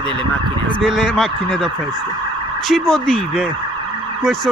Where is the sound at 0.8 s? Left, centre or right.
Centre.